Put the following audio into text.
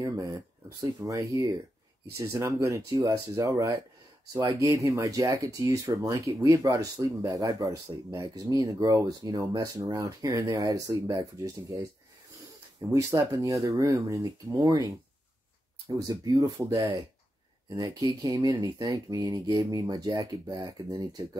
Here, man. I'm sleeping right here. He says, and I'm going to too. I says, all right. So I gave him my jacket to use for a blanket. We had brought a sleeping bag. I brought a sleeping bag because me and the girl was, you know, messing around here and there. I had a sleeping bag for just in case. And we slept in the other room. And in the morning, it was a beautiful day. And that kid came in and he thanked me and he gave me my jacket back. And then he took